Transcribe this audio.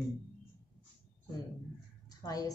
हाँ, ये।